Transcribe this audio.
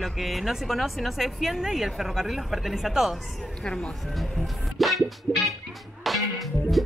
Lo que no se conoce no se defiende y el ferrocarril nos pertenece a todos. Hermoso.